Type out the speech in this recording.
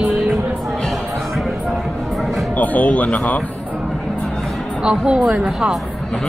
A hole and a half. A hole and a half.